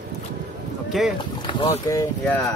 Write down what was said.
Oke. Oke. Ya.